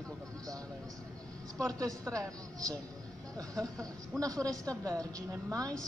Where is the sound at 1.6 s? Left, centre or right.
Right.